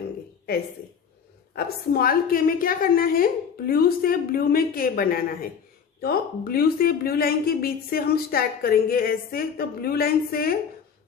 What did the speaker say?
ऐसे। अब स्मॉल के में क्या करना है, ब्लू से ब्लू में के बनाना है। तो ब्लू से ब्लू लाइन के बीच से हम स्टार्ट करेंगे ऐसे। तो ब्लू लाइन से